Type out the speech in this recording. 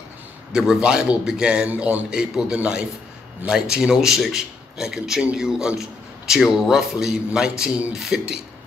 The revival began on April the 9th, 1906, and continued until roughly 1950.